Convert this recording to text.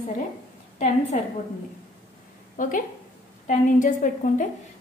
సరే 10 సరిపోతుంది. Okay, 10 inches పెట్టుకుంటే.